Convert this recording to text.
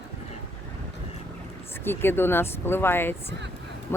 Скільки до нас спливається.